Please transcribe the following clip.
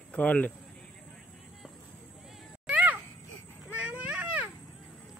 కాళ్ళు.